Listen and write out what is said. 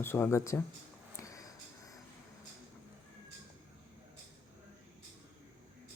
સ્વાગત છે.